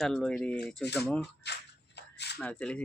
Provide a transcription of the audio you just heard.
ఇది చూద్దాము. నాకు తెలిసి.